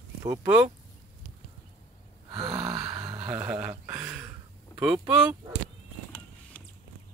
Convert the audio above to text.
Poo-poo? Poo-poo?